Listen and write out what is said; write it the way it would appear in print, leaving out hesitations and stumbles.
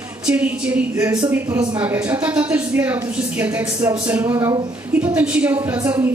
Chcieli sobie porozmawiać. A tata też zbierał te wszystkie teksty, obserwował i potem siedział w pracowni.